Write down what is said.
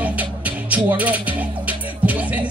Chore up. Post.